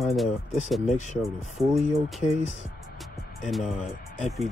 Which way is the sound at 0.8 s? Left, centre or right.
Left.